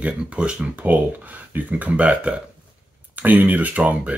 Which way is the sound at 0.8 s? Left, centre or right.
Right.